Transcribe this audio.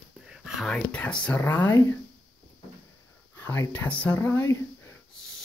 Hae tesserae, hae tesserae.